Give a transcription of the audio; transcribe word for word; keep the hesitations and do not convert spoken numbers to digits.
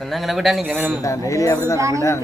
நாங்கள் விட்டா நிற்கிறோம். டெய்லி அப்படி தான்.